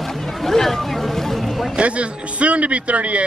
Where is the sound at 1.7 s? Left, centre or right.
Right.